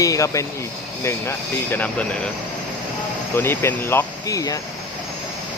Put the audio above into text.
นี่ก็เป็นอีกหนึ่งฮะที่จะนำเสนอ ตัวนี้เป็นล็อกกี้ฮะ